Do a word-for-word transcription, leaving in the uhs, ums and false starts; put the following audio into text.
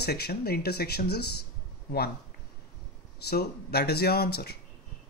Section, the intersections is one. So that is your answer.